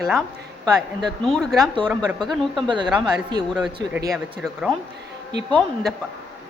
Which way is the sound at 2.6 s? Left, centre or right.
Centre.